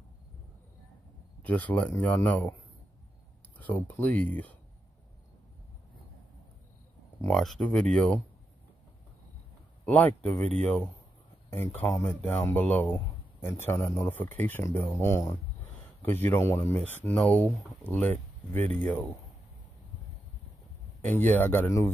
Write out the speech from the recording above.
Just letting y'all know. So please watch the video, like the video, and comment down below, and turn that notification bell on, because you don't want to miss no lit video. And yeah, I got a new